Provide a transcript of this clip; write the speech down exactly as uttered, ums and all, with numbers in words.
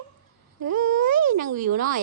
เฮ้ยนางวิวน้อย.